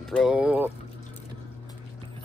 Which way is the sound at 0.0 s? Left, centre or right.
Centre.